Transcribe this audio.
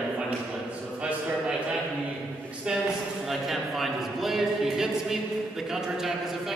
Find his blade. So if I start my attack and he extends and I can't find his blade, he hits me, the counterattack is effective.